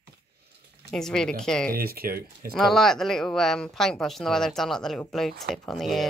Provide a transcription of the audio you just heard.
He's really cute. It is cute. It's cool. And I like the little paintbrush and the way they've done like the little blue tip on the ear.